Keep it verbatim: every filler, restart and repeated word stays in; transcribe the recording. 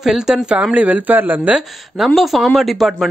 Health and family வெல்ஃபேர்லேருந்து நம்ம pharma department.